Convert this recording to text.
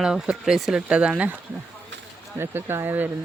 Offer പ്രൈസിലിട്ടതാണ്. ഇതൊക്കെ കായ വരുന്നത്.